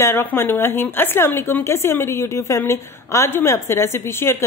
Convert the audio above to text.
बिस्मिल्लाहिर्रहमानिर्रहीम। अस्सलाम वालेकुम, कैसे है मेरी यूट्यूब फैमिली। आज जो मैं आपसे रेसिपी शेयर कर